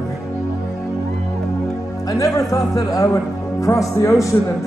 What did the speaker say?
I never thought that I would cross the ocean and